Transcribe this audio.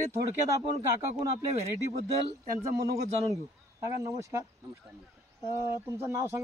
थोडक्यात आपण काकाकडून आपल्या व्हेरायटीबद्दल त्यांचं मनोगत जाणून घेऊ. काका नमस्कार. नमस्कार नमस्कार. तर तुमचं नाव सांगा.